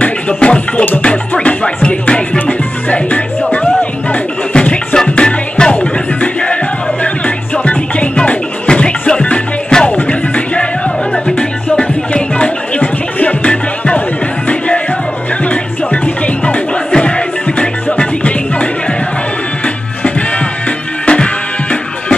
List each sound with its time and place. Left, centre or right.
0.0 s music: left
4.6 s music: left
11.7 s music: left
12.8 s music: left
15.4 s music: left
17.9 s music: left
20.0 s music: left